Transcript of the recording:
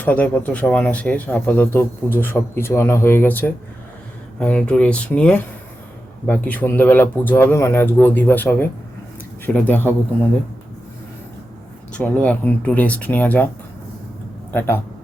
সদাইপত্র সব আনা শেষ, আপাতত পুজো সব কিছু আনা হয়ে গেছে। এখন একটু রেস্ট নিয়ে বাকি সন্ধ্যাবেলা পুজো হবে, মানে আজকে অধিবাস হবে, সেটা দেখাবো তোমাদের। চলো এখন একটু রেস্ট নেওয়া যাক। টাটা।